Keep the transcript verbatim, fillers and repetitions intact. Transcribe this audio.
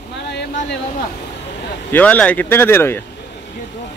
हमारा ये माल है बाबा। ये वाला है, कितने का दे रहे हो ये?